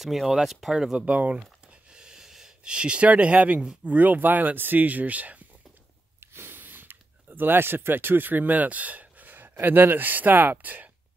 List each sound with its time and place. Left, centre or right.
0.0 s speech: centre
1.0 s speech: right
2.0 s a sound: centre
3.8 s speech: right
6.3 s speech: right